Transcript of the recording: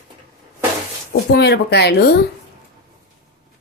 ఉప్పు మిరపకాయలు.